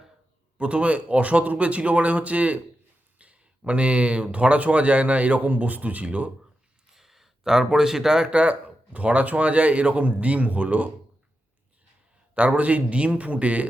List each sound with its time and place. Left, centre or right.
0.6 s speech: right
6.9 s speech: centre; by 10.8 s right
12.3 s speech: right